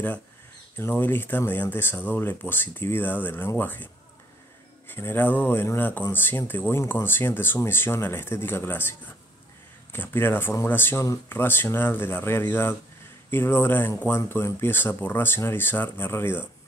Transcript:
El novelista mediante esa doble positividad del lenguaje, generado en una consciente o inconsciente sumisión a la estética clásica, que aspira a la formulación racional de la realidad y lo logra en cuanto empieza por racionalizar la realidad.